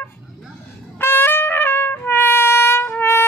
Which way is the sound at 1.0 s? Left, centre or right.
Left.